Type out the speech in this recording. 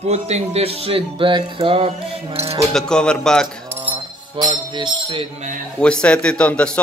Putting this shit back up, man. Put the cover back. Fuck this shit, man. We set it on the